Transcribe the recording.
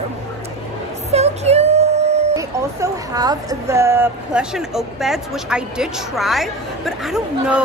So cute. They also have the plush and oak beds, which I did try, but I don't know.